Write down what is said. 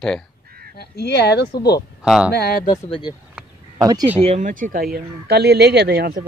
है। ये आया था सुबह। हाँ। मैं आया 10 बजे। मच्छी दी है, मच्छी खाई है। कल ये ले गए थे यहाँ से।